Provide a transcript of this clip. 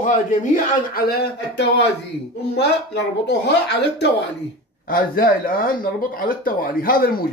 جميعا على التوازي ثم نربطها على التوالي. أعزائي الآن نربط على التوالي. هذا الموجب.